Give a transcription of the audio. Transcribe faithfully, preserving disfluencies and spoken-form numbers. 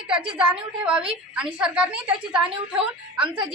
त्याची जाणीव ठेवावी आणि सरकारने त्याची जाणीव ठेवून आमचं.